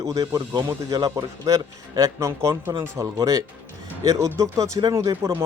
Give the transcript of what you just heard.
উদয়পুর গোমতী জেলা পরিষদের ১ নং কনফারেন্স হল ঘরে। এর উদ্যোক্তা ছিলেন উদয়পুর।